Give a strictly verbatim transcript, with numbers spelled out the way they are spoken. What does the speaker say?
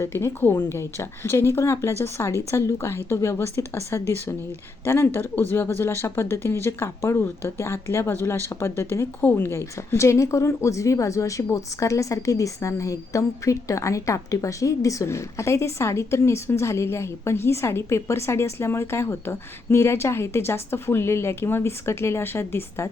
पद्धतीने खोवून घ्यायच्या, जेणेकरून आपला जो साडीचा लुक आहे तो व्यवस्थित असा दिसून येईल. त्यानंतर उजव्या बाजूला अशा पद्धतीने जे कापड उरतं ते आतल्या बाजूला अशा पद्धतीने खोवून घ्यायचं, जेणेकरून उजवी बाजू अशी बोचकारल्यासारखी दिसणार नाही, एकदम फिट आणि टापटीप अशी दिसून येईल. आता इथे साडी तर नेसून झालेली आहे, पण ही साडी पेपर साडी असल्यामुळे काय होतं, निऱ्या ज्या आहेत ते जास्त फुललेल्या किंवा विस्कटलेल्या अशा दिसतात.